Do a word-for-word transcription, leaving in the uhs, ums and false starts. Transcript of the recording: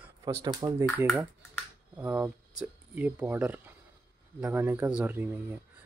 First of all देखिएगा, ये border लगाने का ज़रूरी नहीं है।